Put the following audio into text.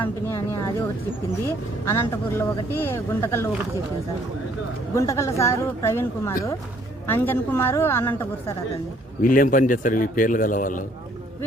Company అని అది ఒకటి చెప్పింది. అనంతపూర్లో ఒకటి, గుంతకల్లో ఒకటి చెప్పింది సార్. గుంతకల్ల సారు ప్రవీణ్ కుమారు, అంజన్ కుమారు అనంతపూర్ సార్ అతన్ని. వీళ్ళు ఏం పని చేస్తారు ఈ పేర్లు గల వాళ్ళు?